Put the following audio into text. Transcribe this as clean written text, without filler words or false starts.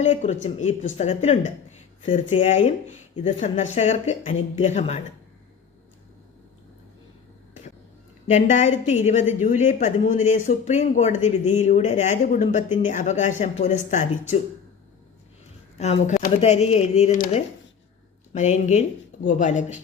കുറിച്ചും ഈ പുസ്തകത്തിലുണ്ട്. തീർച്ചയായും ഇത് സന്ദർശകർക്ക് അനുഗ്രഹമാണ്. 2020 ജൂലൈ 13-ലെ സുപ്രീം കോടതി വിധിയിലൂടെ രാജകുടുംബത്തിന്റെ അവകാശം പുനഃസ്ഥാപിച്ചു. ആമുഖ അവതാരിക എഴുതിയിരുന്നത് മലയൻകീഴ് ഗോപാലകൃഷ്ണൻ.